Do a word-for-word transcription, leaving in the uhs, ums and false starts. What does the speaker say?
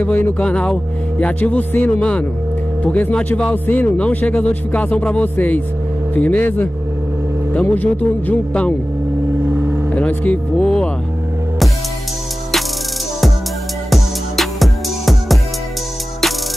Aí no canal e ativa o sino, mano. Porque se não ativar o sino, não chega as notificações pra vocês. Firmeza? Tamo junto, juntão. É nós que voa.